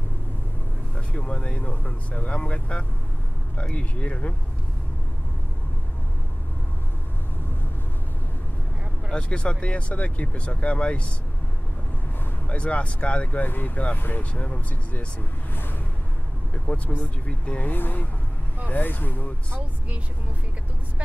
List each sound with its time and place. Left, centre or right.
0.9 s speech: left
9.1 s speech: left
12.4 s speech: left
13.5 s speech: left
14.3 s speech: left
16.5 s speech: left
17.6 s speech: left